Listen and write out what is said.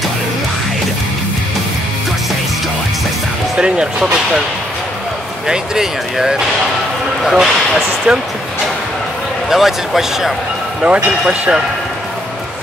Тренер, что ты скажешь? Я не тренер, я Кто? Ассистент? Даватель по щам. Даватель по щам.